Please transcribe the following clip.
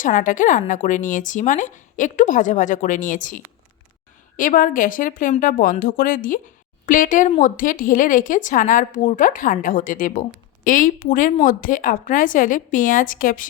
ছানাটাকে রান্না করে নিয়েছি, মানে একটু ভাজা ভাজা করে নিয়েছি। এবার গ্যাসের ফ্লেমটা বন্ধ করে দিয়ে প্লেটের মধ্যে ঢেলে রেখে ছানার পুরটা ঠান্ডা হতে দেব। এই পুরের মধ্যে আপনারা চাইলে পেঁয়াজ, ক্যাপসিকাম।